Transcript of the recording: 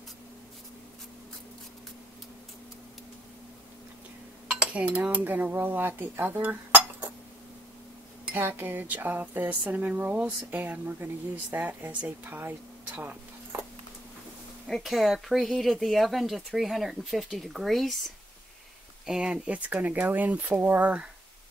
Okay, now I'm going to roll out the other package of the cinnamon rolls, and we're going to use that as a pie top. Okay, I preheated the oven to 350 degrees, and it's going to go in for